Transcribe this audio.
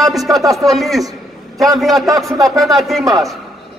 Δυνάμεις καταστολής κι αν διατάξουν απέναντί μας.